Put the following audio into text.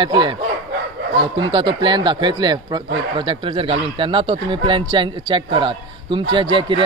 येतले, तुमकां तो प्लॅन दाखयतले प्रोजेक्टराचेर घालून, तेन्ना तो तुमी प्लॅन चॅक करात. तुमचें जें कितें.